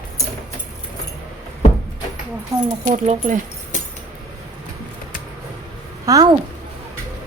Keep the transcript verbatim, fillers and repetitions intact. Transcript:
ห้องโคตรรกเลย เอ้า